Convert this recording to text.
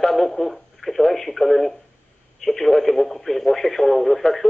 Pas beaucoup, parce que c'est vrai que je suis quand même, j'ai toujours été beaucoup plus branché sur l'anglo-saxon.